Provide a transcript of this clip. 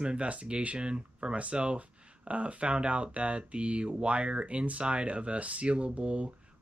Investigation for myself, found out that the wire inside of a sealable